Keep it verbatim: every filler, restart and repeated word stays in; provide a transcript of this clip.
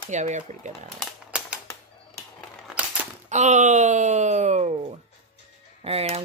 Yeah, we are pretty good at it. Oh! All right, I'm